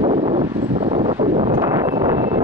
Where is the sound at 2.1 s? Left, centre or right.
Right.